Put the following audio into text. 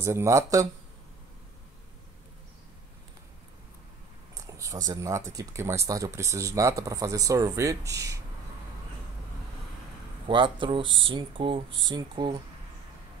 Fazer nata. Vamos fazer nata aqui, porque mais tarde eu preciso de nata para fazer sorvete. 4, 5, 5.